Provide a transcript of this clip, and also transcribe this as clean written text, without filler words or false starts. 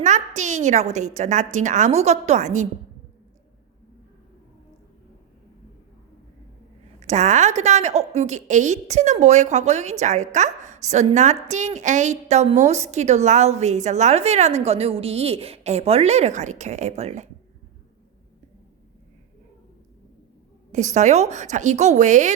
Nothing이라고 돼 있죠. Nothing, 아무것도 아닌. 자, 그 다음에 여기 ate는 뭐의 과거형인지 알까? So nothing ate the mosquito larvae. 자, larvae라는 거는 우리 애벌레를 가리켜요. 애벌레. 됐어요? 자, 이거 외에.